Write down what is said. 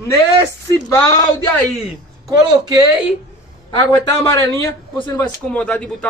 Nesse balde aí, coloquei, a água tá amarelinha, você não vai se incomodar de botar.